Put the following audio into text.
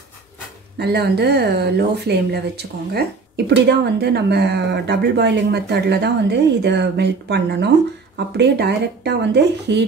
நல்லா வந்து லோ ஃப்ளேமில் வச்சுக்கோங்க. இப்படி தான் வந்து நம்ம டபுள் பாயிலிங் மெத்தடில் தான் வந்து இதை மெல்ட் பண்ணணும். அப்படியே டைரெக்டாக வந்து ஹீட்.